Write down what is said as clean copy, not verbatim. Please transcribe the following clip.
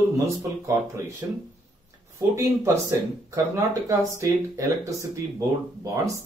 Municipal Corporation, 14% Karnataka State Electricity Board bonds.